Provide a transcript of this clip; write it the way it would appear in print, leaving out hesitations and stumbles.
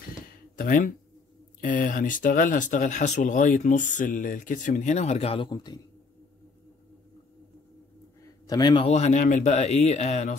تمام. هشتغل حشو لغاية نص الكتف من هنا وهرجع لكم تاني. تمام اهو. هنعمل بقى إيه؟